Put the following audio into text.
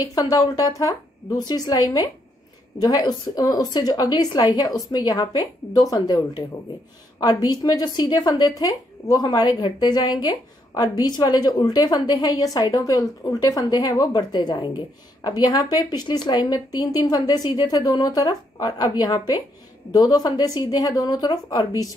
एक फंदा उल्टा था, दूसरी सिलाई में जो है उससे जो अगली सिलाई है उसमें यहाँ पे दो फंदे उल्टे हो गए और बीच में जो सीधे फंदे थे वो हमारे घटते जाएंगे और बीच वाले जो उल्टे फंदे हैं या साइडों पे उल्टे फंदे हैं वो बढ़ते जाएंगे। अब यहाँ पे पिछली सिलाई में तीन तीन फंदे सीधे थे दोनों तरफ और अब यहाँ पे दो दो फंदे सीधे हैं दोनों तरफ और बीच।